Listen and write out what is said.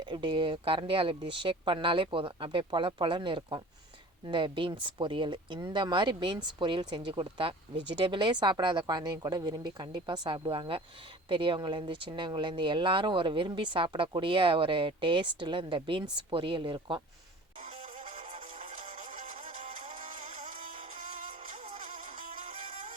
இப்படி கரண்டியால் இப்படி ஷேக் பண்ணாலே போதும், அப்படியே பொல பொலன்னு இருக்கும் இந்த பீன்ஸ் பொரியல். இந்த மாதிரி பீன்ஸ் பொரியல் செஞ்சு கொடுத்தா வெஜிடபிளே சாப்பிடாத குழந்தைங்க கூட விரும்பி கண்டிப்பாக சாப்பிடுவாங்க. பெரியவங்கலேருந்து சின்னவங்கலேருந்து எல்லாரும் ஒரு விரும்பி சாப்பிடக்கூடிய ஒரு டேஸ்ட்டில் இந்த பீன்ஸ் பொரியல் இருக்கும்.